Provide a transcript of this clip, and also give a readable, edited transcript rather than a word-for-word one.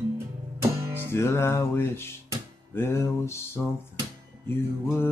Still I wish there was something you would.